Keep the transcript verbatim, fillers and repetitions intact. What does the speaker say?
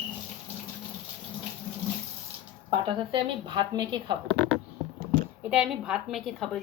পাটাটাতে আমি ভাত মেখে খাবো, এটা আমি ভাত মেখে খাবো।